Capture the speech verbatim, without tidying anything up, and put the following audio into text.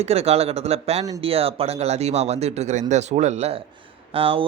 இருக்கிற காலகட்டத்தில் pan India படங்கள் அதிகமாக வந்துகிட்டு இருக்கிற இந்த சூழலில்.